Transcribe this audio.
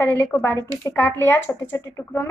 करेले को बारीकी से काट लिया छोटे छोटे टुकड़ों में।